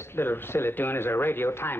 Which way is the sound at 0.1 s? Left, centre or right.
Left.